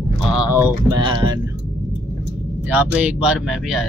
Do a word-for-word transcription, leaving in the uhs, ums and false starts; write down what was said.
आओ मैन, यहाँ पे एक बार मैं भी आया।